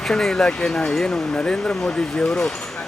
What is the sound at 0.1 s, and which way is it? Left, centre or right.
Speech, centre.